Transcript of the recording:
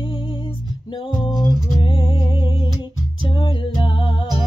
Is no greater love.